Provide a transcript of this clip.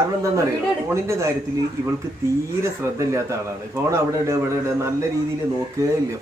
കാരണം എന്താണെന്നറിയോ, ഫോണിന്റെ കാര്യത്തിൽ ഇവൾക്ക് തീരെ ശ്രദ്ധയില്ലാത്ത ആളാണ്. ഫോൺ അവിടെ ഇടുക ഇവിടെ ഇടുക നല്ല രീതിയിൽ നോക്കുകയില്ല.